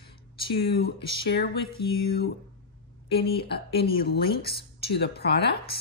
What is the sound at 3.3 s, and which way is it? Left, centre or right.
Speech, left.